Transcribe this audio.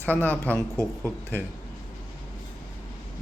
사나 방콕 호텔.